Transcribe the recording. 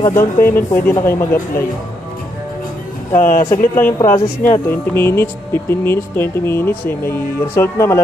Down payment, pwede na kayo mag-apply. Saglit lang yung process niya, 20 minutes, 15 minutes, 20 minutes, eh, may result na.